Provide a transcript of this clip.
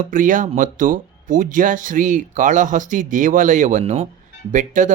ಜನಪ್ರಿಯ ಮತ್ತು ಪೂಜ್ಯ ಶ್ರೀ ಕಾಳಹಸ್ತಿ ದೇವಾಲಯವನ್ನು ಬೆಟ್ಟದ.